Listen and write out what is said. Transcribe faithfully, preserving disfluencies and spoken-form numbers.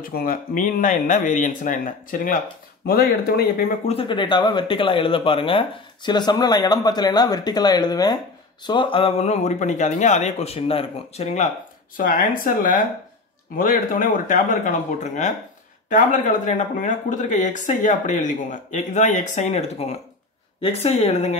வச்சுக்கோங்க. மீன்னா என்ன, வேரியன்ஸ்னா என்ன, சரிங்களா? முதல் எடுத்தோடனே எப்பயுமே கொடுத்துருக்க டேட்டாவை வெர்டிக்கலாக எழுத பாருங்க. சில சம்மில் நான் இடம் பத்தலைன்னா வெர்டிக்கலாக எழுதுவேன். ஸோ அதை ஒன்றும் ஒரி பண்ணிக்காதீங்க, அதே கொஸ்டின் தான் இருக்கும், சரிங்களா? ஸோ ஆன்சரில் முதல் எடுத்தோடனே ஒரு டேப்லர் காலம் போட்டுருங்க. டேப்லர் காலத்தில் என்ன பண்ணுவீங்கன்னா கொடுத்துருக்க எக்ஸ்ஐயை அப்படியே எழுதிக்கோங்க. இதுதான் எக்ஸ்ஐன்னு எடுத்துக்கோங்க. எக்ஸ்ஐயை எழுதுங்க.